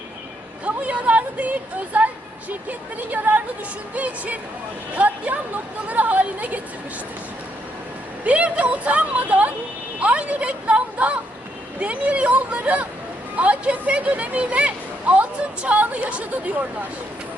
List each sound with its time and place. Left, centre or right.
0.6 s a woman's voice: right
8.2 s speech: right